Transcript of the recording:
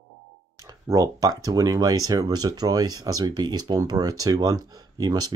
Rob, back to winning ways here at Wisworth Drive as we beat Eastbourne Borough 2-1. You must be